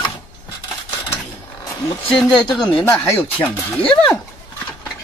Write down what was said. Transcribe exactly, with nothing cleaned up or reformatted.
我们现在这个年代还有抢劫的？